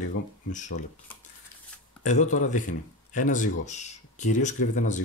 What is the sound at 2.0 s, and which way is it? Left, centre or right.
Speech, centre.